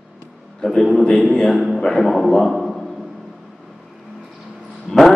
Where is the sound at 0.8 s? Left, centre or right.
Centre.